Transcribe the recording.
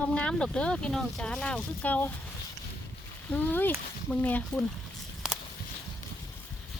งามๆดอกเด้อพี่น้องจ๋า ลาวคือเก่า เอ้ย เบิ่งแหน่พุ้น